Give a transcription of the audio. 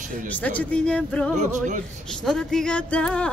Šta će ti njen broj, što da ti ga dam?